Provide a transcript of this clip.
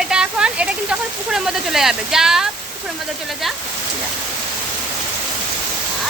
এটা কিন্তু এখন পুকুরের মধ্যে চলে যাবে। যা, পুকুরের মধ্যে চলে যা, যা।